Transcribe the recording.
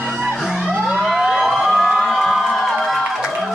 (no speech)